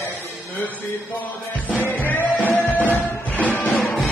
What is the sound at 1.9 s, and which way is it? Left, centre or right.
Music, left.